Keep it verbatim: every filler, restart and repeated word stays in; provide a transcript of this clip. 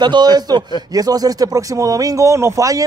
Está todo esto. Y eso va a ser este próximo domingo. No fallen.